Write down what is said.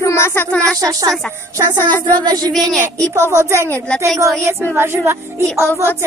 Masa to nasza szansa, szansa na zdrowe żywienie i powodzenie. Dlatego jedzmy warzywa i owoce.